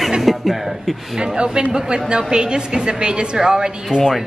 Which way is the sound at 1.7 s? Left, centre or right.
Centre.